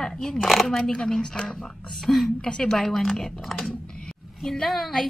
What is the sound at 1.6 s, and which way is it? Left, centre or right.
A woman's voice, centre.